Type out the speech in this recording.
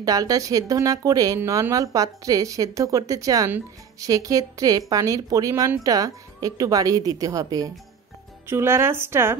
ডালটা সেদ্ধ না করে নর্মাল পাত্রে সেদ্ধ করতে চান, সেক্ষেত্রে পানির পরিমাণটা একটু বাড়িয়ে দিতে হবে। চুলার আঁচটা